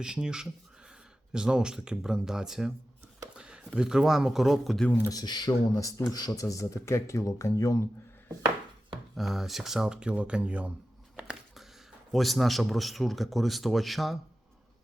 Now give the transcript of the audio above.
Точніше. І знову ж таки брендація. Відкриваємо коробку, дивимося, що у нас тут, що це за таке Kilo Canyon, Sig Sauer Kilo Canyon. Ось наша брошурка користувача.